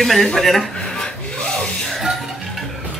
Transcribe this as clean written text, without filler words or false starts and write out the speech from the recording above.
Minutes for dinner.